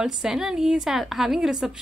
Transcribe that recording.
Sen, and he is having reception.